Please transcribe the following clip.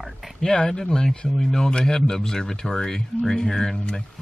Yeah, I didn't actually know they had an observatory right here in